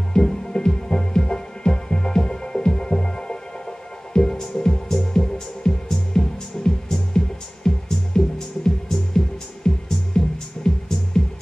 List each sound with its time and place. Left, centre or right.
0.1 s music: centre